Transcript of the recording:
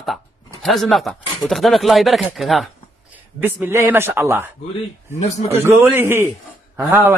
هذا المقطع وتخدم لك الله يبارك هكا. ها بسم الله ما شاء الله. قولي النفس ما كاش. قولي هي ها.